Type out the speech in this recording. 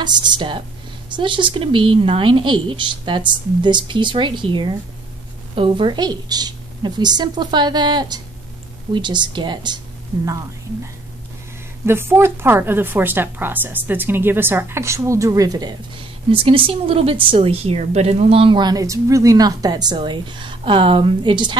Step. So that's just going to be 9h, that's this piece right here, over h. And if we simplify that, we just get 9. The fourth part of the four-step process that's going to give us our actual derivative, and it's going to seem a little bit silly here, but in the long run, it's really not that silly. It just